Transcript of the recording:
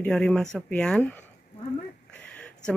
Video Rima Sopian.